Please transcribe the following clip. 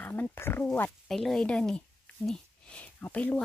มันพรวดไปเลยเด้อนี่ นี่ เอาไปลวก